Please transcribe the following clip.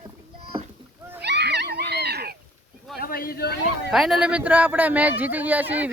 Finally મિત્રો, આપણે match જીતી ગયા છીએ.